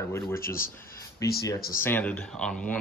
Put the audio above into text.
Plywood, which is BCX is sanded on one